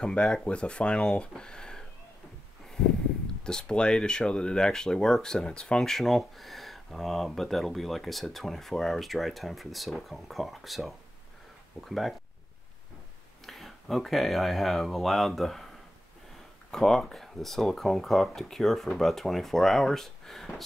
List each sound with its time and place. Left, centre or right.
0.0 s speech: centre
2.8 s a sound: centre
3.4 s speech: centre
13.5 s speech: centre
16.7 s speech: centre